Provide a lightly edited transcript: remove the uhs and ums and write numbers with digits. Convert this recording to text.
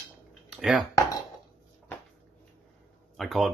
Yeah. I call it